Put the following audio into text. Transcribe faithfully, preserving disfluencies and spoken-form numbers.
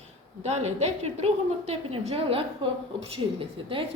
Далі десять в другому степені вже легко обчислити. десять.